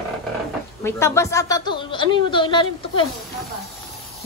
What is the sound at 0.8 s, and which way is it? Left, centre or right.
Speech, centre.